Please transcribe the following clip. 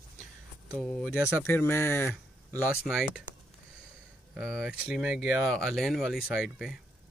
तो जैसा फिर मैं last night actually मैं गया अलेन वाली साइड पे।